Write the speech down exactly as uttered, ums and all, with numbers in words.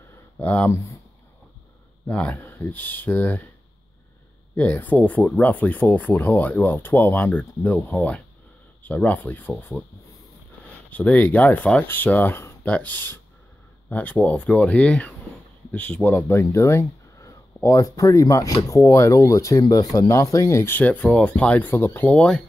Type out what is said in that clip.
Um, no, it's, uh, yeah, four foot, roughly four foot high. Well, twelve hundred mil high. So roughly four foot. So there you go, folks. Uh, that's, that's what I've got here. This is what I've been doing. I've pretty much acquired all the timber for nothing, except for I've paid for the ply.